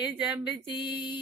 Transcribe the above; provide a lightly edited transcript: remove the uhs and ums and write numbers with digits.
जब जी।